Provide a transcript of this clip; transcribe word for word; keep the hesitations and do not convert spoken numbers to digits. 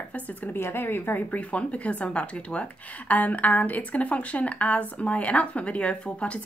Breakfast is going to be a very, very brief one because I'm about to go to work, um, and it's going to function as my announcement video for participating.